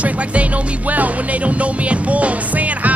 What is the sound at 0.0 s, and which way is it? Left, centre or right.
Music, right.